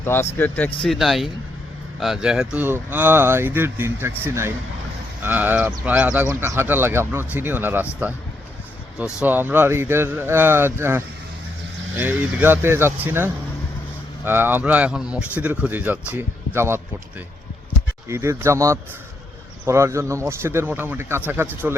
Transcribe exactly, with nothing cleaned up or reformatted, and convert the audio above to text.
তো আজকে ট্যাক্সি নাই, আহ, যেহেতু আহ, ঈদের দিন ট্যাক্সি নাই, আহ, প্রায় আধা ঘন্টা হাঁটা লাগে, আমরা চিনিও না রাস্তা। তো সো আমরা আর ঈদের আহ, ঈদগাতে যাচ্ছি না, আহ, আমরা এখন মসজিদের খোঁজে যাচ্ছি জামাত পড়তে। ঈদের জামাত পড়ার জন্য মসজিদের মোটামুটি কাছাকাছি চলে।